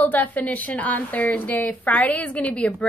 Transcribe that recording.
Definition on Thursday. Friday is going to be a break.